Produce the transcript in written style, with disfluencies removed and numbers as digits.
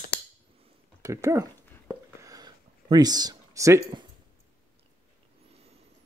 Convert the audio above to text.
Good girl. Reese, sit.